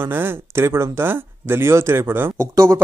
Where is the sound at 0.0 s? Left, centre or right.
Right.